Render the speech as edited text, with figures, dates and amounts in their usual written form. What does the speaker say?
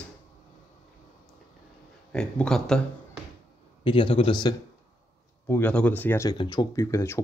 Evet, bu katta bir yatak odası. Bu yatak odası gerçekten çok büyük ve de çok